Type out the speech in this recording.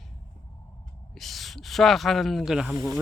수확하는 걸 한번.